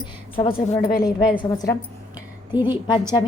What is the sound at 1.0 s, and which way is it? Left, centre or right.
Speech, centre.